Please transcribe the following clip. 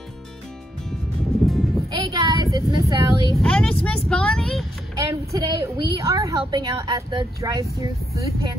Hey guys, it's Miss Allie. And it's Miss Bonnie. And today we are helping out at the drive-through food pantry.